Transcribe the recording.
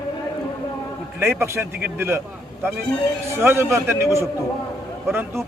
कुठल्याही पक्षाने तिकीट दिलं तर आम्ही सहज निघू शकतो, परंतु.